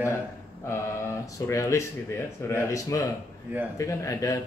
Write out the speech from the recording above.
Surrealis gitu ya, surrealisme. Itu kan ada.